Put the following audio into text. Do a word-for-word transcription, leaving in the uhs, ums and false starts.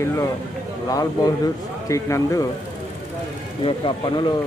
లో లాల్ బహదూర్ స్ట్రీట్ నందు ఈ యొక్క పనులు.